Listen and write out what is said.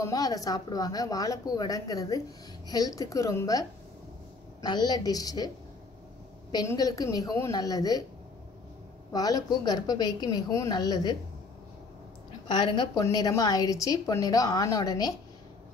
அதை சாப்பிடுவாங்க. வாழைப்பூ வடைங்கிறது ஹெல்த்துக்கு ரொம்ப நல்ல டிஷ்ஷு, பெண்களுக்கு மிகவும் நல்லது. வாழைப்பூ கர்ப்பப்பைக்கு மிகவும் நல்லது. பாருங்கள், பொன்னிறமாக ஆயிடுச்சு. பொன்னிறம் ஆன உடனே.